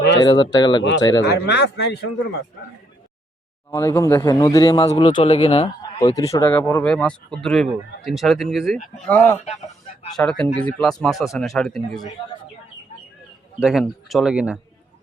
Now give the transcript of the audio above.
4000 টাকা লাগবে, 4000। আর মাছ নাই, সুন্দর মাছ। আসসালামু আলাইকুম। দেখেন নদীর এই মাছগুলো চলে কিনা, 3500 টাকা পড়বে। মাছ কত হইব? 3 3.5 KG, 3.5 KG plus মাছ আছে না, 3.5 কেজি। দেখেন চলে কিনা।